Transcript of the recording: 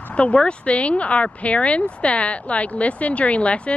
The worst thing are parents that like listen during lessons.